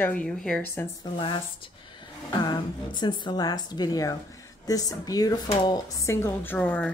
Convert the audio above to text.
Show you here since the last video. This beautiful single drawer.